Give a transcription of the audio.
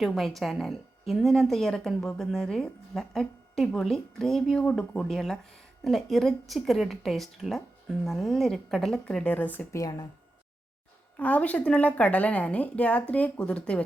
To my channel. ഇന്ന് ഞാൻ തയ്യാറാക്കാൻ പോകുന്നത് നല്ല അടിപൊളി ഗ്രേവിയോട് കൂടിയുള്ള നല്ല ഇറച്ചിക്കറിയുടെ ടേസ്റ്റുള്ള നല്ലൊരു കടലക്കറിയുടെ റെസിപ്പിയാണ്. ആവശ്യത്തിനുള്ള കടല ഞാൻ രാത്രിയെ കുതിർത്ത്.